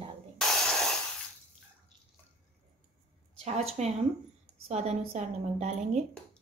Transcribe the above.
डाल देंगे। छाछ में हम स्वाद अनुसार नमक डालेंगे।